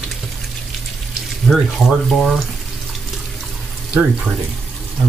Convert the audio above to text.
Very hard bar. Very pretty. I